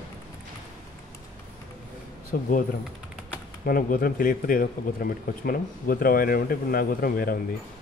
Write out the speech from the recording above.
So గోత్రం, మనం గోత్రం తెలియకపోతే ఏదో ఒక గోత్రం పెట్టుకోవచ్చు. మనం గోత్రం అయినా ఉంటే ఇప్పుడు నా గోత్రం వేరే ఉంది.